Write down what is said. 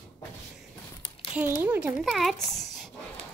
Okay, we're done with that.